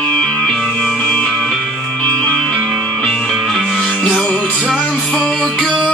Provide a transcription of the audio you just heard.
No time for good.